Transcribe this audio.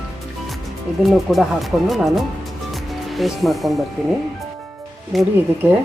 ಇದನ್ನು ಕೂಡ ಹಾಕ್ಕೊಂಡು ನಾನು ಪೇಸ್ಟ್ ಮಾಡ್ಕೊಂಡು ಬರ್ತೀನಿ. ನೋಡಿ, ಇದಕ್ಕೆ.